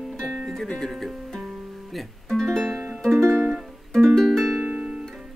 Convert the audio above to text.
いけるいけるいける。ね。